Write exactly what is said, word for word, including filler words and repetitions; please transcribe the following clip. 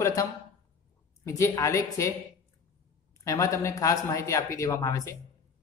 પ્રથમ જે આલેખ છે એમાં તમને ખાસ માહિતી આપી દેવામાં આવે છે.